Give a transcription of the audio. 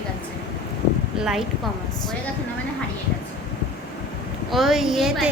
গেছে। লাইট কম আসছে। হয়ে গেছে না, মানে হারিয়ে গেছে। ওই ইয়েতে।